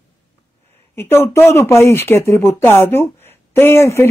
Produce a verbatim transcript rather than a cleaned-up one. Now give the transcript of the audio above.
Então, todo país que é tributado tem a